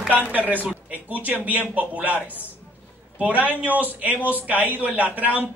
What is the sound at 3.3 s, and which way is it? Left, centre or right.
A man's voice, right.